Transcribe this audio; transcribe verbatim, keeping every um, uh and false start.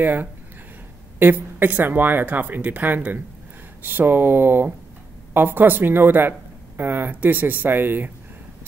If x and y are kind of independent. So of course we know that uh, this is a